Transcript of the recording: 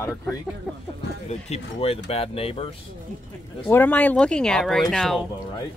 Otter Creek. They keep away the bad neighbors. What am I looking at right now? Though, right?